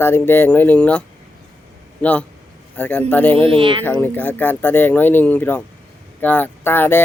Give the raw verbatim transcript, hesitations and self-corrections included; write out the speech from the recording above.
ตาแดงๆหน่อยหนึงเนาะ เนาะ อาการตาแดงหน่อยหนึงครั้งนี้ก็อาการตาแดงหน่อยหนึงพี่น้อง ก็ตาแดง.